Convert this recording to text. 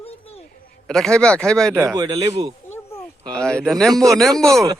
এটা খাইবা, খাইবা এটা? লেবু, এটা লেবু। হ্যাঁ, এটা নেম্বু, নেম্বু।